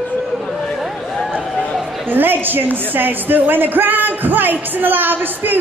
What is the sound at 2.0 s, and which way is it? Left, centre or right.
A woman's voice, right.